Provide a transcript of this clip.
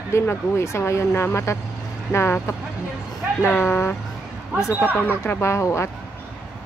Din mag-uwi sa ngayon na gusto ka pang magtrabaho at.